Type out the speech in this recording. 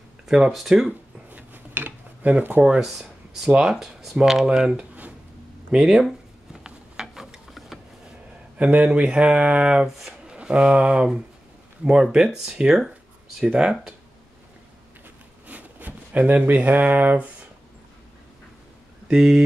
Phillips 2. And of course, slot, small and medium. And then we have more bits here. See that? And then we have the